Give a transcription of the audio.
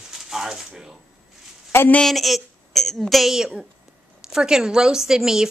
I feel. And then they freaking roasted me.